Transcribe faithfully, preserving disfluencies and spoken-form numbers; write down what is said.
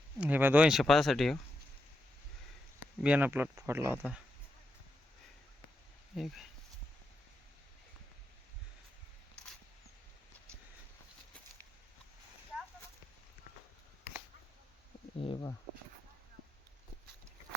हे बा दोनशे पासष्ट हो बियाणा प्लॉट फोडला होता. एक हे बा.